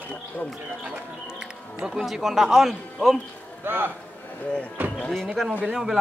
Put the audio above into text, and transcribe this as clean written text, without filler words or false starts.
Berkunci kontak on, Om. Jadi ini kan mobilnya mobil.